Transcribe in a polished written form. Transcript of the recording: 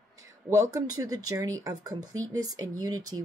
Welcome to the journey of completeness and unity.